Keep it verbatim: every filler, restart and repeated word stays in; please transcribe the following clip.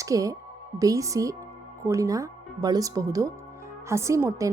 ಬೇಯಿಸಿ ಕೋಳಿನ ಬಳಸಬಹುದು. ಹಸಿ ಮೊಟ್ಟೆ.